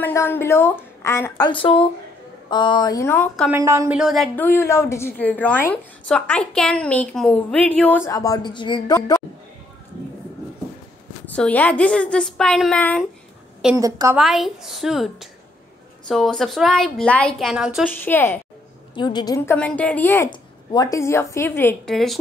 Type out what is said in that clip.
Comment down below, and also comment down below that do you love digital drawing, so I can make more videos about digital drawing. So yeah, this is the Spider-Man in the kawaii suit. So subscribe, like and also share. You didn't comment it yet. What is your favorite traditional?